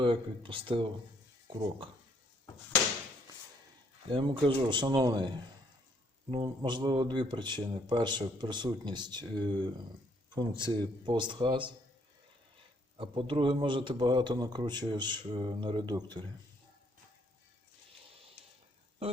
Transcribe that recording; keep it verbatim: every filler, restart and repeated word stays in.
Як відпустив курок. Я йому кажу: шановний, ну, можливо, дві причини. Перше, присутність е, функції постгаз. А по-друге, може, ти багато накручуєш е, на редукторі. Ну,